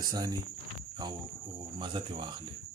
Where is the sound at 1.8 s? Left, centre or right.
Centre.